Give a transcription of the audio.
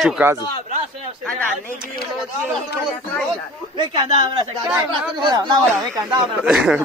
Caso. Vem cá, dá um abraço aqui. Na moral, vem cá, dá um abraço.